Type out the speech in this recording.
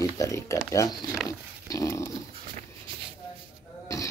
Kita ikat ya.